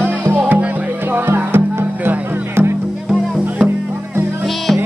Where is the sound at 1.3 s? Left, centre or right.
Right.